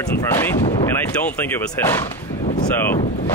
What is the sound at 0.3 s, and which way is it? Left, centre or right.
Speech, centre.